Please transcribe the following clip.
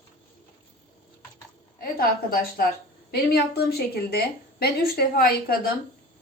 Evet arkadaşlar, benim yaptığım şekilde ben 3 defa yıkadım.